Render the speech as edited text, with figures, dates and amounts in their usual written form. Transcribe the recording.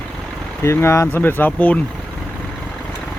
ทีมงานสำเร็จเสาปูน